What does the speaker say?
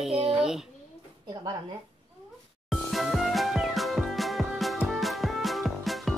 이거 말 안 해?